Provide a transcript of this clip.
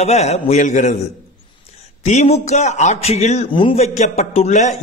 முயல்கிறது. திமுக ஆட்சியில் முன்வைக்கப்பட்டுள்ள